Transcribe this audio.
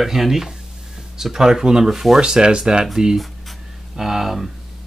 Handy. So product rule number 4 says that the